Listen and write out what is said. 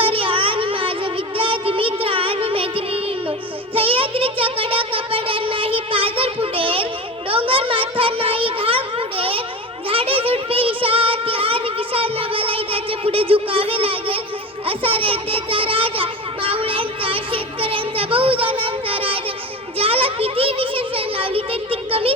आणि माझे विद्यार्थी मित्र आणि मैत्रिणींनो, सह्याद्रीच्या कडा कपाट्यांनाही पाझर फुटेल, डोंगर माथ्यांनाही घाम फुटेल, झाडे झुडपे ही शहाती आणि विषाण नभालाही ज्याच्या पुढे झुकावे लागेल, असा रयतेचा राजा, मावळ्यांचा, शेतकऱ्यांचा, बहुजनांचा राजा, ज्याला किती विशेषण लावली तरी ती कमी.